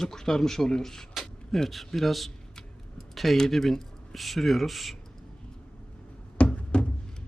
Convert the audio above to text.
Kurtarmış oluyoruz. Evet, biraz T7000 sürüyoruz.